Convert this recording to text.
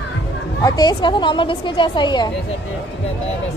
और टेस्ट कैसा? Normal biscuit जैसा ही है? जैसा टेस्ट रहता है।